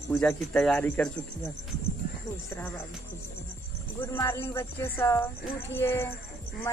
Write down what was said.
पूजा की तैयारी कर चुकी है। खुश रहा बाबू, खुश रहा। गुड मॉर्निंग बच्चों सब, उठिए।